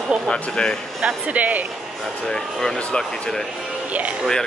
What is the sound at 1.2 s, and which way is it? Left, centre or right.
Speech, right.